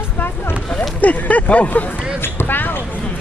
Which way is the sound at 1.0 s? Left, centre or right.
Left.